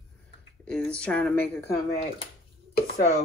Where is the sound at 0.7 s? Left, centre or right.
Centre.